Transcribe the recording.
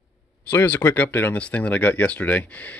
So here's a quick update on this thing that I got yesterday.